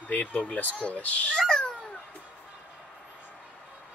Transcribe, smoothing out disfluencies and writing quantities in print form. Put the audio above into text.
De Douglas College.